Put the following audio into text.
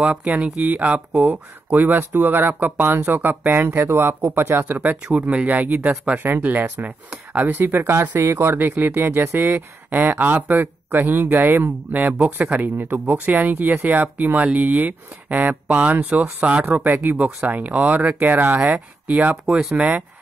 आपके यानी कि आपको कोई वस्तु अगर आपका 500 का पैंट है तो आपको 50 रुपये छूट मिल जाएगी 10% लेस में। अब इसी प्रकार से एक और देख लेते हैं, जैसे आप कहीं गए बुक्स खरीदने, तो बुक्स यानी कि जैसे आपकी मान लीजिए 560 रुपये की बुक्स आई और कह रहा है कि आपको इसमें